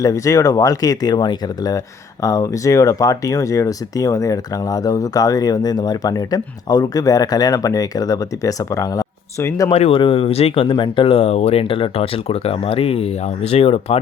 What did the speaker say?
இல்லை விஜயோட வாழ்க்கையை தீர்மானிக்கிறதுல விஜயோட பாட்டியும் விஜயோட சித்தியும் வந்து எடுக்கிறாங்களா? அதாவது காவேரியை வந்து இந்த மாதிரி பண்ணிவிட்டு அவருக்கு வேறு கல்யாணம் பண்ணி வைக்கிறத பற்றி பேச போகிறாங்களா? ஸோ இந்த மாதிரி ஒரு விஜய்க்கு வந்து மென்டல் ஓரியன்டலில் டார்ச்சர் கொடுக்குற மாதிரி விஜயோட பாட்டி.